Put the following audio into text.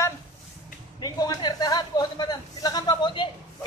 Lingkungan RTH di bawah jembatan. Silakan Pak Fauji.